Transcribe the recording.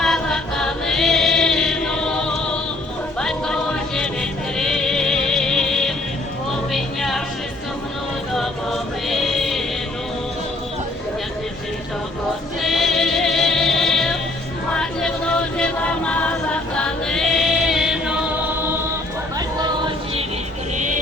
Калину, батько очі відкрив, обійнявши сумну домовину, як жито косив, мати в лузі ламала калину, батько очі відкрив.